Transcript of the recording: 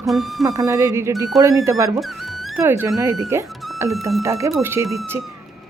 এখন makhana ready ready করে নিতে পারবো। তো ওই জন্য এদিকে আলুর দমটা আগে বসিয়ে দিচ্ছি।